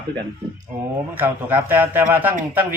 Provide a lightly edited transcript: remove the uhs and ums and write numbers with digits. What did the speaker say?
คือกัน โอ้ มันเข้าตัวกลับ แต่ว่าทั้ง